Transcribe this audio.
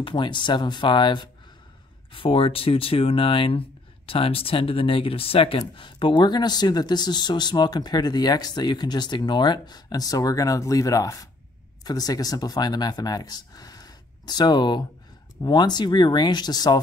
2.754229 times 10 to the negative second. But we're going to assume that this is so small compared to the x that you can just ignore it. And so we're going to leave it off for the sake of simplifying the mathematics. So once you rearrange to solve